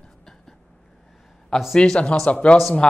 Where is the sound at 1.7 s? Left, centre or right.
Centre.